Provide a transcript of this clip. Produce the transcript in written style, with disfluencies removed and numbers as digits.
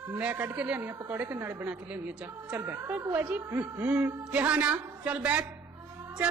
میں کڈھ کے لیاؤنی آ پکوڑے تے نالے بنا کے لیاؤنی آ چاہ۔ چل بیٹھ۔ پر بھوآ جی۔ ہوں ہوں کہیا نا، چل بیٹھ۔